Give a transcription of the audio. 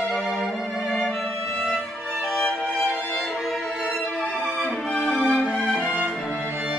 (no speech)